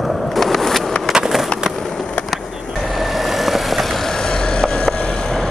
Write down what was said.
Actually, no.